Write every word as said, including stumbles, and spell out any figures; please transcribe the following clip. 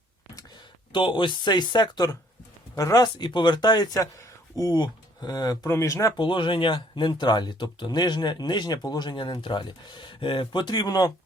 То ось цей сектор раз і повертається у е, проміжне положення нейтралі, тобто нижнє, нижнє положення нейтралі. Е, Потрібно.